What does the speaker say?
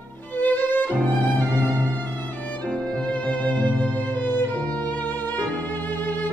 (no speech)